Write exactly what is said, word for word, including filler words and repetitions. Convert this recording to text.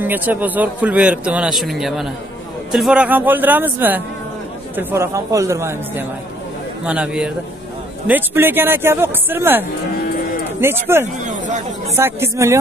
Gacha bozor pul beribdi mana shunga mana. Telefon raqam qoldiramizmi? Telefon raqam qoldirmaymiz demak. Mana bu yerda. Nechi pul ekan aka bu, qisirmi? Nechi pul? sakkiz million.